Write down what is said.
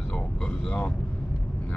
It all goes on.